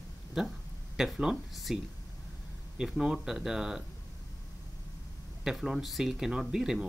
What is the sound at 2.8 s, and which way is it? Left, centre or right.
Speech, centre.